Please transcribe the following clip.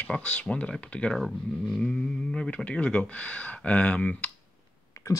Matchbox, one that I put together maybe 20 years ago.